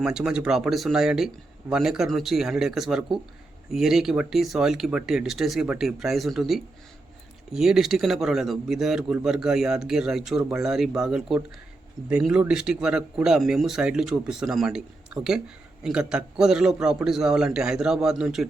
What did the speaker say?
మంచి మంచి ప్రాపర్టీస్ ఉన్నాయండి. 1 ఎకర్ నుంచి 100 ఎకర్స్ వరకు ఏరియాకి బట్టి, సాయిల్కి బట్టి, డిస్టెన్స్కి బట్టి ప్రైస్ ఉంటుంది. ఏ డిస్టిక్ అయినా పర్వాలేదు. బీదర్, గుల్బర్గా, యాదగిరి, రాయచూర్, బళ్ళారి, బాగల్కోట్, బెంగళూరు డిస్టిక్ వరకు కూడా మేము సైట్లు చూపిస్తున్నామండి. ఓకే, ఇంకా తక్కువ ధరలో ప్రాపర్టీస్ కావాలంటే హైదరాబాద్ నుంచి.